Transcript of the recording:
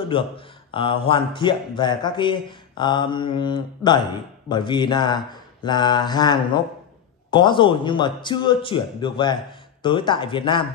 Được hoàn thiện về các cái đẩy, bởi vì là hàng nó có rồi nhưng mà chưa chuyển được về tới tại Việt Nam.